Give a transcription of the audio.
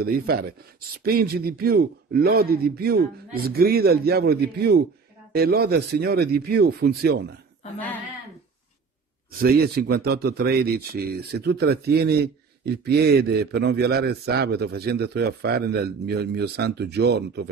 Devi fare? Spingi di più, lodi di più, sgrida il diavolo di più e loda il Signore di più, funziona. Amen. Isaia 58:13, se tu trattieni il piede per non violare il sabato facendo i tuoi affari nel mio santo giorno, tu